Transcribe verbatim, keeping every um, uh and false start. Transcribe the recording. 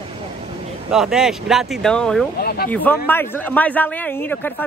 Nordeste, gratidão, viu? E vamos mais, mais além ainda. Eu quero fazer.